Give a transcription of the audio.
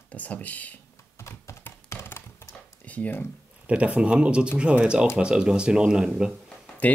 Das habe ich hier. Davon haben unsere Zuschauer jetzt auch was. Also du hast den online, oder?